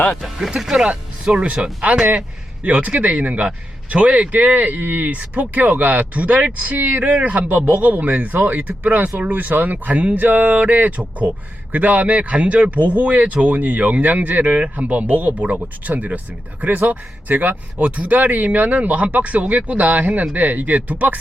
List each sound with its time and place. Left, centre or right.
0.2 s speech: centre
0.7 s a man's voice: centre